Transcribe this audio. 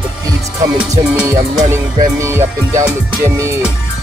The beats coming to me, I'm running Remy up and down the Jimmy.